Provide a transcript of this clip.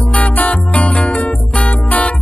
(no speech)